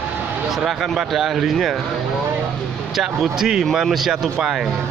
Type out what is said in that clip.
Serahkan pada ahlinya. Cak Budi, manusia tupai.